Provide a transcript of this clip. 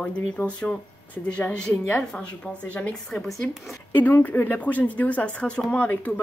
Une demi-pension, c'est déjà génial, enfin je pensais jamais que ce serait possible. Et donc la prochaine vidéo ça sera sûrement avec Toba.